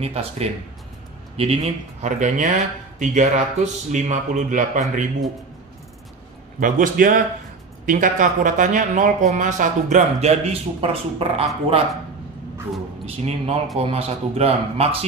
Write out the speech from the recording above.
Ini touchscreen. Jadi ini harganya 358.000. Bagus dia, tingkat keakuratannya 0,1 gram. Jadi super super akurat. Tuh, di sini 0,1 gram.